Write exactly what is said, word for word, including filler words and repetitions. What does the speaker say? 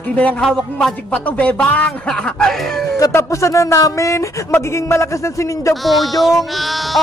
Kinayang hawak mong magic bato, Bebang! Katapusan na namin! Magiging malakas na si Ninja Boyong!